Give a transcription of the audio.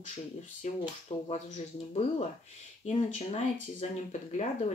Из всего, что у вас в жизни было, и начинаете за ним подглядывать.